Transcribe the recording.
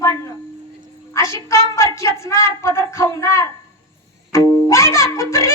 भांडणं. अशी कंबर खेचणार, पदर खावणार. होय का कुत्री?